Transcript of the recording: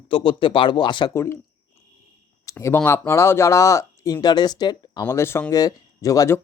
করতে পারবো আশা করি। এবং আপনারাও যারা ইন্টারেস্টেড আমাদের সঙ্গে যোগাযোগ।